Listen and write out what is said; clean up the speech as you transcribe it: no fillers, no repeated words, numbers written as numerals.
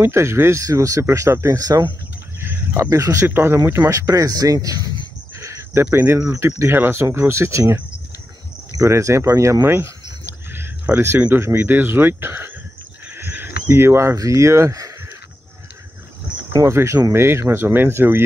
Muitas vezes, se você prestar atenção, a pessoa se torna muito mais presente, dependendo do tipo de relação que você tinha. Por exemplo, a minha mãe faleceu em 2018 e eu a via uma vez no mês, mais ou menos, eu ia.